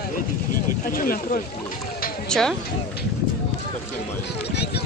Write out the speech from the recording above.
А что у меня кровь? Чё?